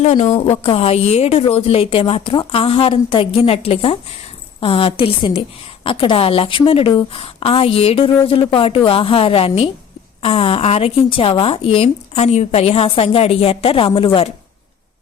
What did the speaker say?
లోను ఒక 7 రోజులైతే మాత్రం ఆహారం తగ్గినట్లుగా తెలిసింది. అక్కడ లక్ష్మణుడు ఆ 7 రోజుల పాటు ఆహారాన్ని ఆరగించావా ఏం అని పరిహాసంగా అడిగారట రాములు వారు.